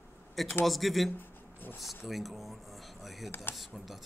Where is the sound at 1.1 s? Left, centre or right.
Left.